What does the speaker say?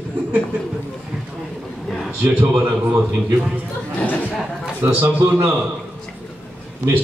जेठो बनाएकोमा thank you. र सम्पूर्ण।